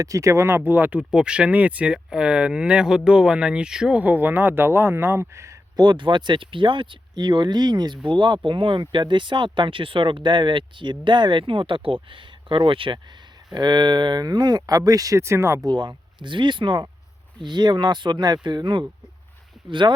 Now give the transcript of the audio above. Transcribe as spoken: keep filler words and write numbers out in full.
Тільки вона була тут по пшениці, е, не годована нічого, вона дала нам по двадцять п'ять, і олійність була, по-моєму, п'ятдесят там чи сорок дев'ять і дев'ять, ну отако. Коротше, е, ну, аби ще ціна була. Звісно, є в нас одне, ну, в